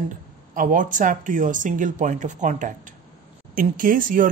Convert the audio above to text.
A WhatsApp to your single point of contact. In case you are